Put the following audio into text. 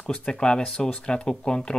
Zkuste klávesovou zkratku Ctrl.